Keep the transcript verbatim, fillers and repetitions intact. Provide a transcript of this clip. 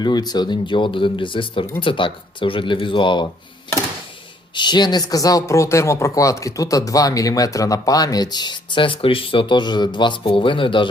Один діод, один резистор. Ну, це так, це вже для візуала. Ще не сказав про термопрокладки. Тут два міліметри на пам'ять. Це, скоріш всього, теж два з половиною даже.